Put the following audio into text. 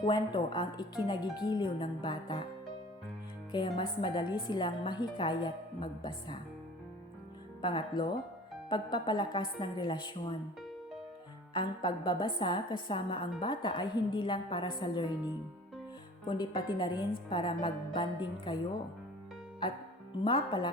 Kwento ang ikinagigiliw ng bata. Kaya mas madali silang mahikayat magbasa. Pangatlo, pagpapalakas ng relasyon. Ang pagbabasa kasama ang bata ay hindi lang para sa learning, kundi pati na rin para mag-bonding kayo at mapalakas.